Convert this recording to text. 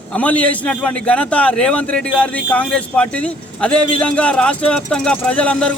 అమలు చేసినటువంటి ఘనత రేవంత్ రెడ్డి గారిది, కాంగ్రెస్ పార్టీది. అదేవిధంగా రాష్ట్ర వ్యాప్తంగా ప్రజలందరూ.